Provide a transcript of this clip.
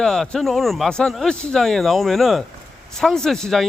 자, 저는 오늘 마산 어시장에 나오면은 상설시장이.